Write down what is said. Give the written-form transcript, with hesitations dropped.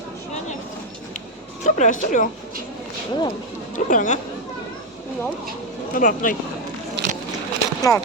Ja nie chcę. Dobra, serio. No. Dobra, nie? No. Dobra, daj. No.